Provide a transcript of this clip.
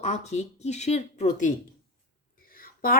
আঁখি কিসের প্রতীক?